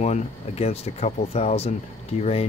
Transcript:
One against a couple thousand deranged.